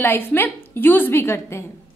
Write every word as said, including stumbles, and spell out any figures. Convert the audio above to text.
Life में use भी करते हैं।